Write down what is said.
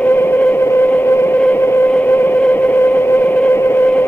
(no speech)